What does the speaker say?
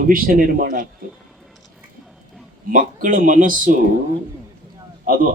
ಭವಿಷ್ಯ ನಿರ್ಮಾಣ ಆಗ್ತದೆ. ಮಕ್ಕಳ ಮನಸ್ಸು ಅದು.